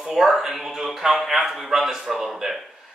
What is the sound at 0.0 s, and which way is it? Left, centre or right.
Speech, centre.